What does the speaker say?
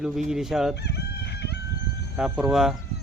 उभी गेली शाळेत. अपूर्वा.